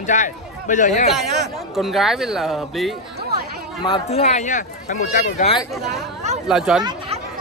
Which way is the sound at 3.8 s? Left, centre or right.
Centre.